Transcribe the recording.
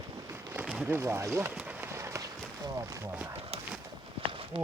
Зриваю. Опа.